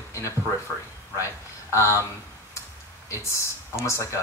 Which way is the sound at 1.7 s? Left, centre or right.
Left.